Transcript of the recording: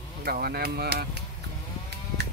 Bắt đầu anh em.